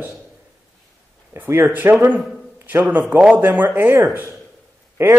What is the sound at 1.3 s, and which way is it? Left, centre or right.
Speech, right.